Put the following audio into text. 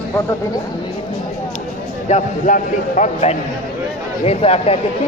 Photo তিনি just relaxing shot, যেহেতু একে একে।